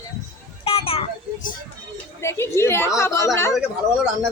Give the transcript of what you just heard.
Tata. দেখি কি খাবো আমরা। ভালো ভালো রান্না।